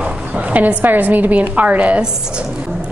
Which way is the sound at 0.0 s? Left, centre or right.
Right.